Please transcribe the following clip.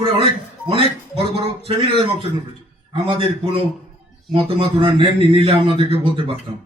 অনেক অনেক বড় বড় সেমিনারে অংশগ্রহণ করেছি। আমাদের কোনো মতামত ওনারা নেননি, নিলে আমাদেরকে বলতে পারতাম।